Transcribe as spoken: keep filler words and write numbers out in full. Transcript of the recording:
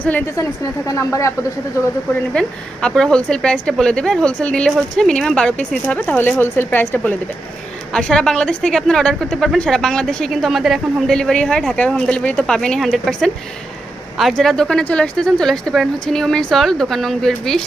Wholesale নিতে চান, স্ক্রিনে থাকা নাম্বারে আপনাদের সাথে যোগাযোগ করে নেবেন। আপুরা হোলসেল প্রাইসটা বলে দেবে। আর হোলসেল নিলে হচ্ছে মিনিমাম বারো পিস নিতে হবে, তাহলে হোলসেল প্রাইসটা বলে দেবে। আর সারা বাংলাদেশ থেকে আপনারা অর্ডার করতে পারবেন। সারা বাংলাদেশেই কিন্তু আমাদের এখন হোম ডেলিভারি হয়। ঢাকায় হোম ডেলিভারি তো পাবেনই হান্ড্রেড পার্সেন্ট। আর যারা দোকানে চলে আসতে চান, চলে আসতে পারেন হচ্ছে new men's world, দোকান নং দুয়ের বিশ।